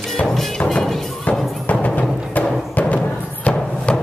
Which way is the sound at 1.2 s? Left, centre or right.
Left.